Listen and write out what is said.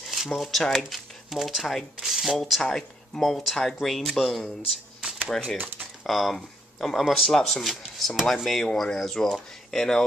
Multi-grain buns right here. I'm gonna slap some light mayo on it as well, and I